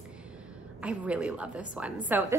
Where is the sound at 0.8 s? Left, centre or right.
Centre.